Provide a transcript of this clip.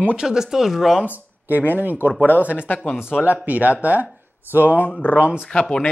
Muchos de estos ROMs que vienen incorporados en esta consola pirata son ROMs japoneses.